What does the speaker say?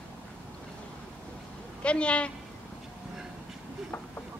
Ke mě.